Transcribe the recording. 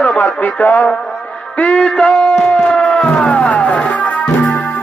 আমার পিতা, পিতা।